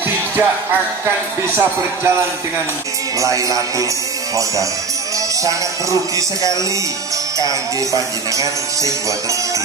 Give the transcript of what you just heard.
Tidak akan bisa berjalan dengan Lailatul Qadar. Sangat rugi sekali kangge panjenengan sing boten.